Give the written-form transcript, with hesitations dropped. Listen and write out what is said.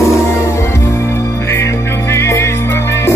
E o que eu fiz pra mim.